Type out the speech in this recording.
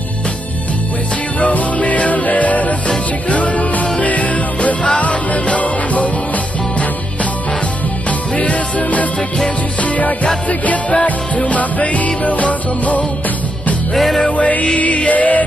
When she wrote me a letter, said she couldn't live without me no more. Listen, mister, can't you see I got to get back to my baby once more? Anyway, yeah.